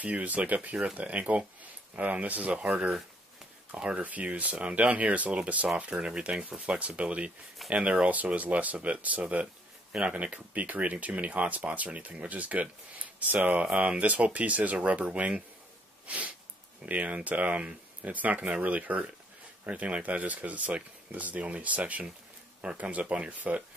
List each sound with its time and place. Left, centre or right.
0.0 s speech: right
3.7 s speech: right
4.0 s speech: right
5.9 s speech: right
7.0 s speech: right